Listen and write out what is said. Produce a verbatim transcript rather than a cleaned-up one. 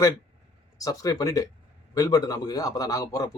Subscribe பண்ணிட்டு bell button அமுக்குங்க. அப்போ தான் நாங்கள் போகிற.